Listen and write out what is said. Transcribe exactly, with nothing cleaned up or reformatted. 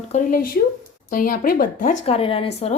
કરી લઈશું. તો અહીંયા આપણે બધા જ કારેલાને સરસ.